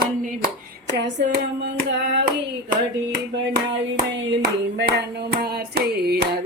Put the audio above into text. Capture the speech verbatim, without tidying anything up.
મેં છાસ મંગાવી કઢી બનાવી મેં લીમડાનો માર છે.